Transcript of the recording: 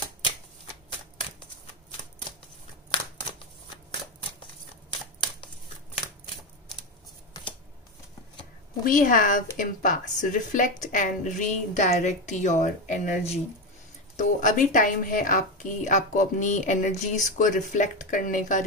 We have impasse, reflect and redirect your energy. तो अभी time है आपको अपनी एनर्जीज को रिफ्लेक्ट करने का,